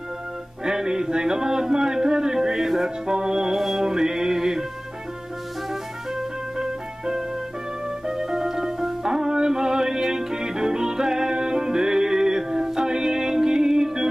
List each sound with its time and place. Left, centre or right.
0.7 s a sound: right
3.5 s music: centre
3.8 s music: right
5.7 s music: centre